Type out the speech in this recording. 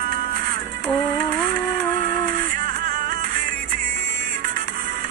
ओ।